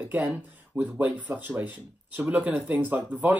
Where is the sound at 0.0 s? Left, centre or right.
Centre.